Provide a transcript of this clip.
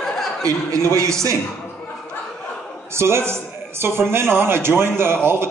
In the way you sing. So from then on, I joined all the